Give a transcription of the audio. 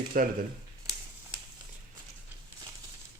İptal edelim.